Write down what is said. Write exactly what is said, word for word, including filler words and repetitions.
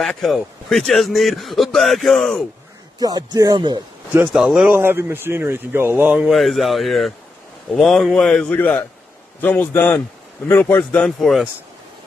Backhoe. We just need a backhoe. God damn it. Just a little heavy machinery can go a long ways out here. A long ways. Look at that. It's almost done. The middle part's done for us.